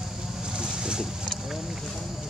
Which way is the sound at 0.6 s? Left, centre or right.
Right.